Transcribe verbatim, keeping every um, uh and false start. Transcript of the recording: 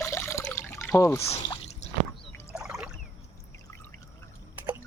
False.